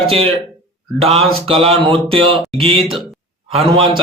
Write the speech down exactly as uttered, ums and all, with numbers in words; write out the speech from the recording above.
Dance, कला, नृत्य, गीत, हनुमान.